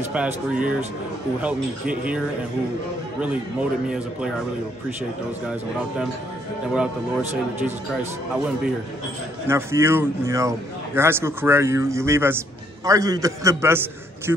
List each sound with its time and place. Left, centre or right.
0.1 s speech: centre
9.5 s a man's voice: centre